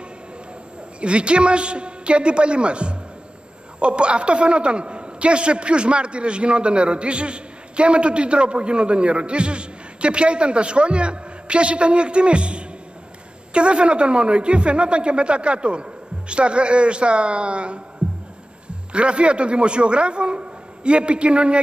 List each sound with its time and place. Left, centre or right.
1.0 s a man's voice: right
18.0 s music: right
18.9 s a man's voice: right